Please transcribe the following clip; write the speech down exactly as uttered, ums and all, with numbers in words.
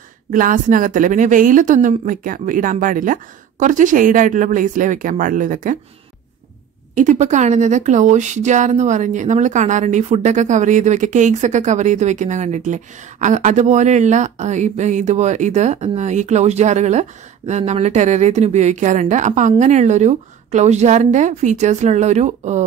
ഗ്ലാസ്സിനകത്തല്ല. പിന്നെ വെയിലത്തൊന്നും വെക്കാൻ ഇടാൻ പാടില്ല, കുറച്ച് ഷെയ്ഡായിട്ടുള്ള പ്ലേസിലേ വെക്കാൻ പാടുള്ളൂ ഇതൊക്കെ. ഇതിപ്പോൾ കാണുന്നത് ക്ലോഷ് ജാർ എന്ന് പറഞ്ഞ് നമ്മൾ കാണാറുണ്ട്. ഈ ഫുഡൊക്കെ കവർ ചെയ്ത് വെക്കുക, കേക്ക്സ് ഒക്കെ കവർ ചെയ്ത് വെക്കുന്ന കണ്ടിട്ടില്ലേ? അതുപോലെയുള്ള ഇതുപോലെ ഇത് ഈ ക്ലോഷ് ജാറുകൾ നമ്മൾ ടെറേറിയത്തിന് ഉപയോഗിക്കാറുണ്ട്. അപ്പോൾ അങ്ങനെയുള്ളൊരു ക്ലോഷ് ജാറിന്റെ ഫീച്ചേഴ്സിലുള്ള ഒരു